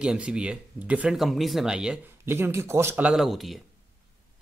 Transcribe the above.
की एमसीबी है, different companies ने बनाई है, लेकिन उनकी कॉस्ट अलग अलग होती है।